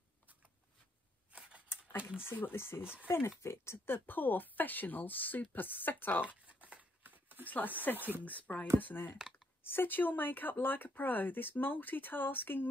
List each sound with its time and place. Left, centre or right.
2.0 s speech: right
2.3 s speech: left
7.1 s a sound: right
7.4 s speech: left
8.7 s speech: left